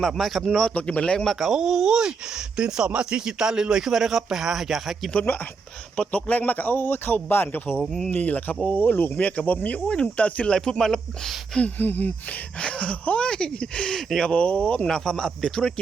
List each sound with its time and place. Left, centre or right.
0.0 s speech: centre
0.7 s speech: left
1.2 s speech: centre
6.1 s a man's voice: left
7.8 s speech: centre
8.1 s a man's voice: left
9.1 s speech: left
11.6 s a man's voice: left
12.5 s speech: centre
14.8 s speech: centre